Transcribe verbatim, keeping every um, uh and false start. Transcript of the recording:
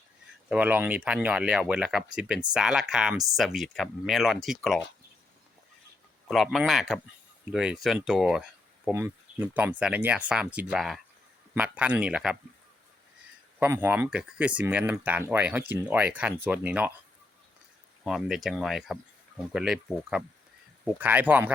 แต่ว่าลองนี่พันยอดแล้วเบิดแล้วครับสิเป็นสารคามสวีทครับเมลอนที่กรอบ กรอบมากๆครับ โดยส่วนตัวผมหนุ่มต้อมสารญาฟาร์มคิดว่า มักพันธุ์นี่แหละครับ ความหอมก็คือสิเหมือนน้ำตาลอ้อยเขากินอ้อยคั้นสดนี่เนาะ หอมได้จังหน่อยครับ ผมก็เลยปลูกครับ ปลูกขายพร้อมครับ